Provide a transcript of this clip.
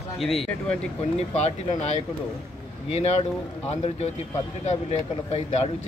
ఇది కొన్ని పార్టీల నాయకులు ఈనాడు, ఆంధ్రజ్యోతి పత్రికా విలేకరులపై దాడి.